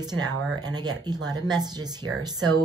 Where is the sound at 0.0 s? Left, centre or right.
Centre.